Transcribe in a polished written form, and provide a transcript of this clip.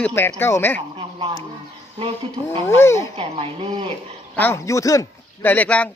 89ไหม สองรางวัล เลขที่ถูกรางวัลได้แก่หมายเลข เอายูทึนได้เลขล่าง